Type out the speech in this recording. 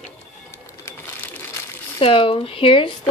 So here's the